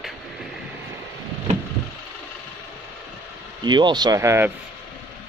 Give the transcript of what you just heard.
You also have